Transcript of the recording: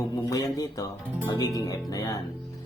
Move mo yan dito, magiging F na yan.